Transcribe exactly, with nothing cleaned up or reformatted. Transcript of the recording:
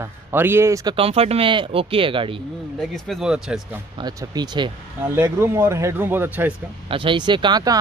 और ये इसका कंफर्ट में ओके है गाड़ी? लेग स्पेस बहुत अच्छा है इसका। अच्छा पीछे। हाँ, लेग रूम और हेड रूम बहुत अच्छा है इसका। अच्छा, इसे कहाँ कहाँ?